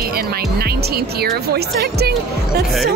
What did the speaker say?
In my 19th year of voice acting. That's so